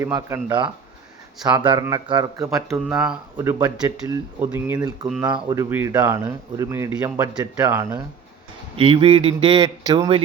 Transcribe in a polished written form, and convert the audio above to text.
കാര്യമാക്കണ്ട. സാധാരണക്കാർക്ക് പറ്റുന്ന ഒരു ബഡ്ജറ്റിൽ ഒതുങ്ങി നിൽക്കുന്ന ഒരു വീടാണ്. ഒരു മീഡിയം ബഡ്ജറ്റാണ്. ഈ വീടിന്റെ ഏറ്റവും വലിയ.